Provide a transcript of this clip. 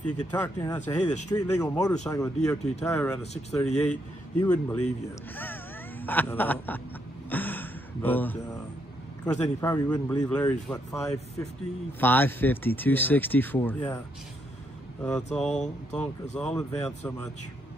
If you could talk to him and say, hey, the street legal motorcycle with DOT tire ran a 638, he wouldn't believe you. You know? But of course, then he probably wouldn't believe Larry's, what, 550? 550, 264. Yeah. It's all advanced so much.